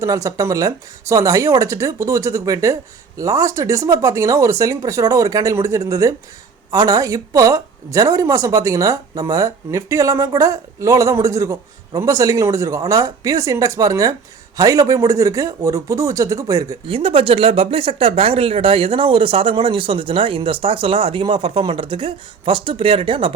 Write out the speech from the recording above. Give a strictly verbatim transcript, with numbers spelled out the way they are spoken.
நாலு செப்டம்பரில். ஸோ அந்த ஹையை உடச்சிட்டு புது உச்சத்துக்கு போயிட்டு லாஸ்ட் டிசம்பர் பார்த்தீங்கன்னா ஒரு செல்லிங் ப்ரெஷரோட ஒரு கேண்டில் முடிஞ்சிருந்தது. ஆனால் இப்போ ஜனவரி மாதம் பார்த்தீங்கன்னா நம்ம நிஃப்டி எல்லாமே கூட லோவில் தான் முடிஞ்சிருக்கும், ரொம்ப செல்லிங்கில் முடிஞ்சிருக்கும். ஆனால் பிஎஸ்சி இண்டெக்ஸ் பாருங்கள், ஹையில் போய் முடிஞ்சிருக்கு, ஒரு புது உச்சத்துக்கு போயிருக்கு. இந்த பட்ஜெட்டில் public sector bank ரிலேட்டடாக எதனா ஒரு சாதகமான நியூஸ் வந்துச்சுன்னா இந்த ஸ்டாக்ஸ் எல்லாம் அதிகமாக பர்ஃபார்ம் பண்ணுறதுக்கு ஃபஸ்ட்டு ப்ரியாரிட்டியாக நான்.